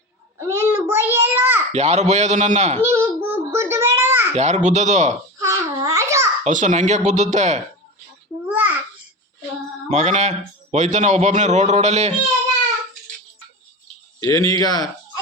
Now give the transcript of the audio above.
ನಿನ್ನ ಬೊಯ್ಯಲ್ಲ. ಯಾರು ಬೈಯೋದು ನನ್ನ? ನಿನ್ ಗುದ್ದು ಬೇಡವ. ಯಾರು ಗುದ್ದೋದು? ಅದು. ಹಸು ನಂಗೆ ಗುದ್ದುತ್ತೆ. ಮಗನೇ, ಹೋಯ್ತಾನೆ ಒಬ್ಬೊಬ್ಬನೇ ರೋಡಲ್ಲಿ. ಏನೀಗ?